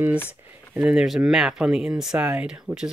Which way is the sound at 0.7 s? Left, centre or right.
Centre.